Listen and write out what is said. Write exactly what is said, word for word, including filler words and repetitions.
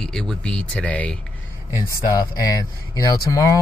It would be today and stuff. And, you know, tomorrow.